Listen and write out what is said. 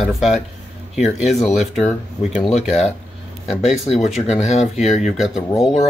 Matter of fact, here is a lifter we can look at. And basically what you're going to have here, you've got the roller.